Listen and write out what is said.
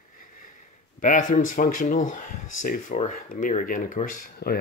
Bathroom's functional, save for the mirror again, of course. Oh yeah.